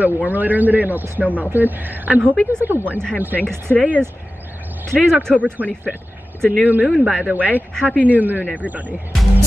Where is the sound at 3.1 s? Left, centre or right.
Right.